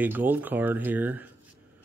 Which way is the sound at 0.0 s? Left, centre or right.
Centre.